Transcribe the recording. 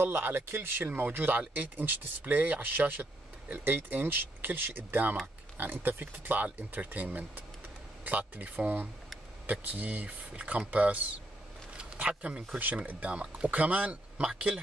تطلع على كل شيء الموجود على ال 8 inch display، على الشاشة ال 8 انش، كل شيء قدامك. يعني انت فيك تطلع على ال entertainment، تطلع التليفون، تكييف، ال compass، تتحكم من كل شيء من قدامك. وكمان مع كل.